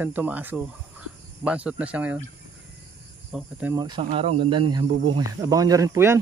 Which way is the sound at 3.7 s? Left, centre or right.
Centre.